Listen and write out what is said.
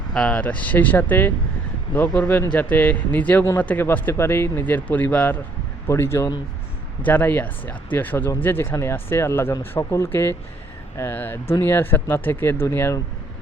আর সেই সাথে দোয়া করবেন যাতে নিজেও গুনাহ থেকে বাঁচতে পারি, নিজের পরিবার পরিজন যারাই আছে, আত্মীয় স্বজন যে যেখানে আছে, আল্লাহ যেন সকলকে দুনিয়ার ফেতনা থেকে, দুনিয়ার